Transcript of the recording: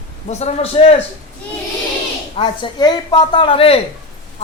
মোচড়ানো শেষ? আচ্ছা, এই পাতাটারে।